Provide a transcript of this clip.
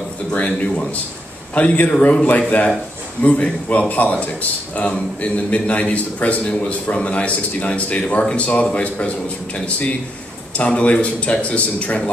The brand new ones. How do you get a road like that moving? Well, politics. In the mid-90s, the president was from an I-69 state of Arkansas, the vice president was from Tennessee, Tom DeLay was from Texas, and Trent